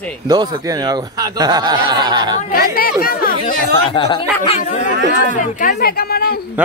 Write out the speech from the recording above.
12 tiene algo. Calme, camarón. Calme, camarón.